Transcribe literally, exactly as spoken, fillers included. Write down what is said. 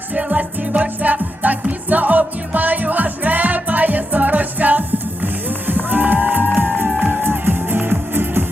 Ластівочка, так міцно обнімаю, аж репає сорочка.